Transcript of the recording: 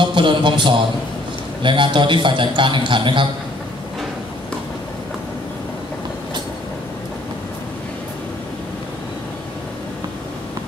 นพดลพรหมสอน รายงานตัวที่ฝ่ายจัดการแข่งขันนะครับ